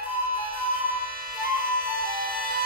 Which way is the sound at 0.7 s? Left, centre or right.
Right.